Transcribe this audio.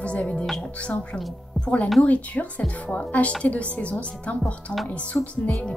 Vous avez déjà, tout simplement. Pour la nourriture, cette fois, achetez de saison, c'est important et soutenez les